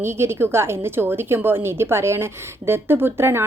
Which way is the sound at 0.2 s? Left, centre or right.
Right.